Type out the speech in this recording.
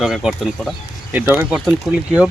ডগা কর্তন করা। এই ডগা কর্তন করলে কী হবে?